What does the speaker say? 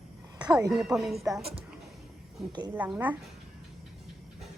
Kain niya paminta. Okay lang na.